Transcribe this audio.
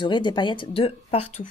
Vous aurez des paillettes de partout.